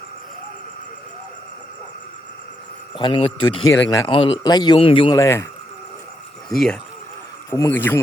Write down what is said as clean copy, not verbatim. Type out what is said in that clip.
ควันงดจุดเฮียอะไรนะอ๋อไล่ยุงยุงอะไรอะ เฮีย พวกมึงกับยุง